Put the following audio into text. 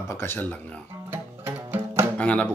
Baka sallanga. An ga na.